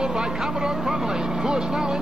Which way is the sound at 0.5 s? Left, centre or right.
Centre.